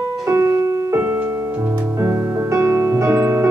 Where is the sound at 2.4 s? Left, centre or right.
Right.